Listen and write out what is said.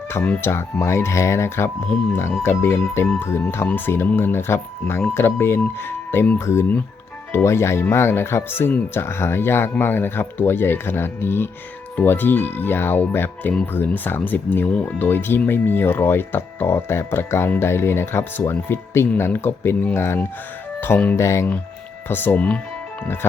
ทำจากไม้แท้นะครับ หุ้มหนังกระเบนเต็มผืนทำสีน้ำเงินนะครับ หนังกระเบนเต็มผืนตัวใหญ่มากนะครับ ซึ่งจะหายากมากนะครับ ตัวใหญ่ขนาดนี้ ตัวที่ยาวแบบเต็มผืน 30 นิ้ว โดยที่ไม่มีรอยตัดต่อแต่ประการใดเลยนะครับ ส่วน fitting นั้นก็เป็นงาน ทองแดงผสมนะครับ